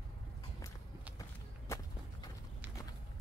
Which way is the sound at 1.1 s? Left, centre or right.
Centre.